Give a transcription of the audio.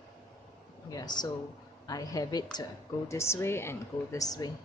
Yeah, so I have it go this way and go this way.